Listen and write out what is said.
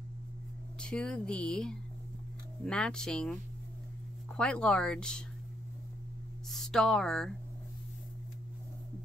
To the matching quite large star.